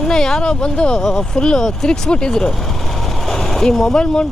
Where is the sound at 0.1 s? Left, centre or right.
Centre.